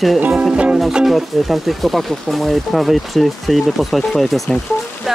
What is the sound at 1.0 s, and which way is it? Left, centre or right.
Speech, centre.